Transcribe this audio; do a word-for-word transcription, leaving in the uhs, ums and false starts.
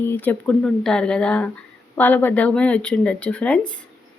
చెప్పుకుంటుంటారు కదా, వాళ్ళ బద్ధకమే వచ్చి ఉండొచ్చు ఫ్రెండ్స్.